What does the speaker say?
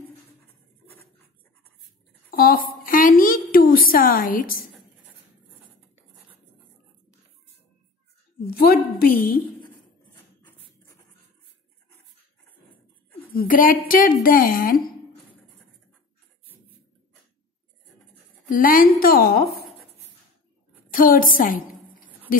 Of any two sides would be greater than length of third side.